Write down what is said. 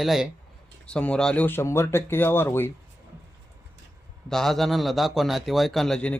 आहे. समोर आले 100% व्यवहार होईल. 10 जणांना दाखवा, नातेवाईकांना, जेणे.